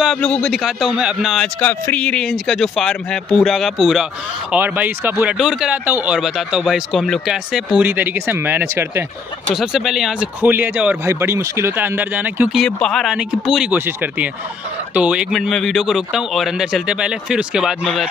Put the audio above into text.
आप लोगों को दिखाता हूँ मैं अपना आज का फ्री रेंज का जो फार्म है पूरा का पूरा, और भाई इसका पूरा टूर कराता हूँ और बताता हूँ भाई इसको हम लोग कैसे पूरी तरीके से मैनेज करते हैं। तो सबसे पहले यहाँ से खोल लिया जाए, और भाई बड़ी मुश्किल होता है अंदर जाना क्योंकि ये बाहर आने की पूरी कोशिश करती हैं। तो एक मिनट में वीडियो को रोकता हूँ और अंदर चलते पहले, फिर उसके बाद मैं।